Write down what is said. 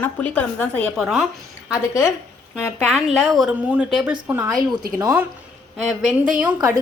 புளிக்குழம்பு தான் செய்ய போகிறோம். அதுக்கு பேனில் ஒரு 3 table spoon oil ஊற்றிக்கணும். வெந்தயம் கடுகு.